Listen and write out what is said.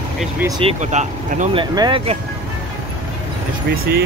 HBC kawtah kan awm leh mek e. HBC.